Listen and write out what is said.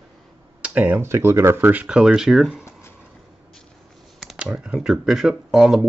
And let's take a look at our first colors here. All right, Hunter Bishop on the